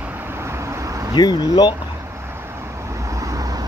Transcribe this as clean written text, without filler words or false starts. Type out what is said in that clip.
You lot.